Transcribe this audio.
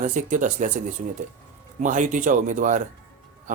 मानसिकतेत असल्याचं दिसून येते. महायुतीच्या उमेदवार.